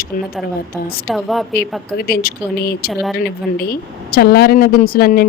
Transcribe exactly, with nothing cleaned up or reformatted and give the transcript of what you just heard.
తర్వాత స్టవ్ ఆపి పక్కకు దించుకొని చల్లారనివ్వండి. చల్లారిన దినుసులన్నీ.